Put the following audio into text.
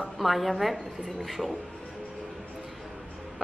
Majave, le themi kështu.